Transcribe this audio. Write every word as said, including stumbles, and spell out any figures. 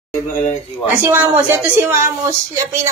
Ah, si Whamos. Ito si Whamos. Siya.